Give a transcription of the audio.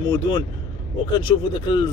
المدن، وكنشوفوا داك.